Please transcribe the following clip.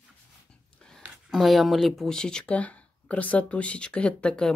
Моя малипусечка, красотусечка. Это такая